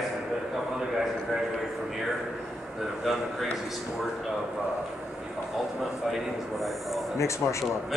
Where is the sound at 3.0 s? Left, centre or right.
Centre.